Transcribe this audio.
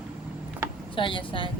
Saya, saya.